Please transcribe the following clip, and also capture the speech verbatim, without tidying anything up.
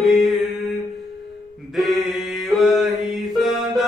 देव हि सदा।